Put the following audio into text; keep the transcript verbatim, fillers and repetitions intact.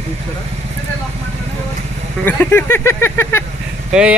ए।